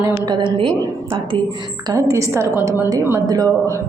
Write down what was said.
ఉంటుందండి అది. కానీ తీస్తారు కొంతమంది మధ్యలో.